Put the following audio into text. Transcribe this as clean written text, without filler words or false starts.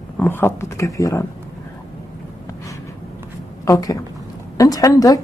مخطط كثيرا. Okay، أنت عندك.